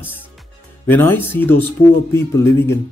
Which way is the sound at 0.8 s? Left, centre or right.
Centre.